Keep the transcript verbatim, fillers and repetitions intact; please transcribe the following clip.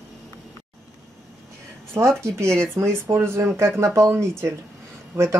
Сладкий перец мы используем как наполнитель в этом.